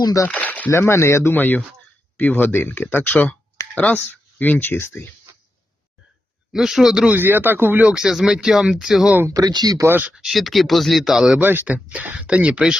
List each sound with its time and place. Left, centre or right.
0.3 s speech: left
0.7 s speech: left
1.3 s speech: left
4.7 s speech: left
6.5 s speech: centre
7.1 s speech: right
7.9 s speech: centre
9.3 s speech: right
9.9 s speech: right
10.2 s speech: centre
11.3 s speech: right
11.6 s speech: right